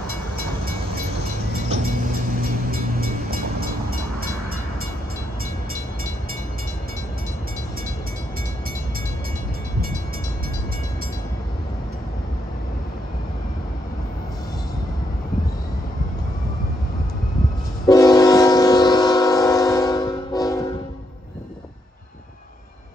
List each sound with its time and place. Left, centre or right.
1.7 s vehicle: right
17.8 s train: centre